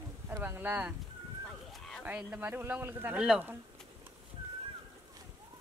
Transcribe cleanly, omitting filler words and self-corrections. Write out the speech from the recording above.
வருவாங்களா? இந்த மாதிரி உள்ளவங்களுக்கு தானே.